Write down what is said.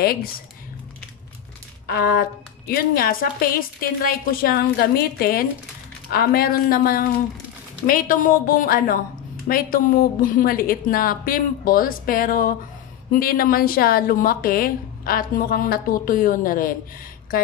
Legs. At yun nga, sa face, tinry ko siyang gamitin. Meron namang, may tumubong maliit na pimples, pero hindi naman siya lumaki at mukhang natutuyo na rin.